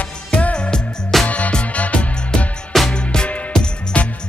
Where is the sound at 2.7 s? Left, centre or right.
Centre; by 4.1 s left.